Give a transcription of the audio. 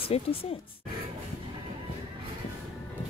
50 cents.